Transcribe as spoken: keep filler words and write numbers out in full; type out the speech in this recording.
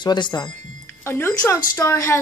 What is that? A neutron star has